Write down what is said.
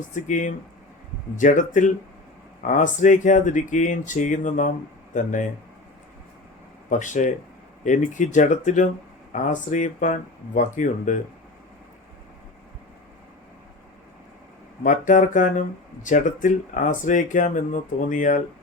വിശ്വസിക്കുകയും ജഡത്തിൽ ആശ്രയിക്കാതിരിക്കുകയും ചെയ്യുന്ന നാം തന്നെ. പക്ഷേ എനിക്ക് ജഡത്തിലും ആശ്രയിപ്പാൻ വകയുണ്ട്. മറ്റാർക്കാനും ജഡത്തിൽ ആശ്രയിക്കാമെന്ന് തോന്നിയാൽ.